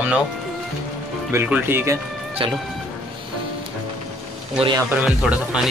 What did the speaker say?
No बिल्कुल ठीक है, चलो। और यहाँ पर मैंने थोड़ा सा पानी।